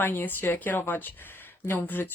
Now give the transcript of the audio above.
Fajnie jest się kierować nią w życiu.